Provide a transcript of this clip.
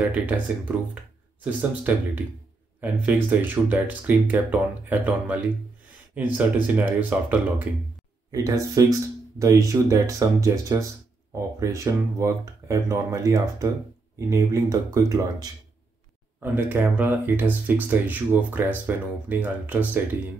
That it has improved system stability and fixed the issue that screen kept on abnormally in certain scenarios after locking. It has fixed the issue that some gestures operation worked abnormally after enabling the quick launch. Under camera, it has fixed the issue of crash when opening Ultra Steady in